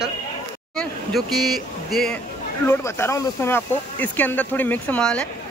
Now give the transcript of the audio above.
जो कि ये लोड बता रहा हूँ दोस्तों मैं आपको, इसके अंदर थोड़ी मिक्स माल है।